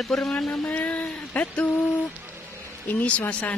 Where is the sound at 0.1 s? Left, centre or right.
Centre.